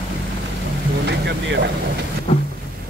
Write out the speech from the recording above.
To nikad nije bilo.